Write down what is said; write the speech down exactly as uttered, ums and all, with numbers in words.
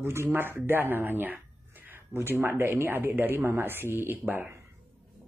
Bujing Matda namanya. Bujing Matda ini adik dari mama si Iqbal.